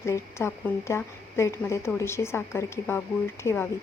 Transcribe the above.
Plate झाकून त्या प्लेटमध्ये थोडीशी साखर किंवा गूळ ठेवावी.